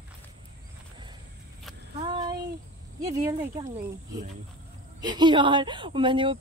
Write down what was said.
हाय, ये रियल है क्या? नहीं। नहीं। यार, मैंने वो।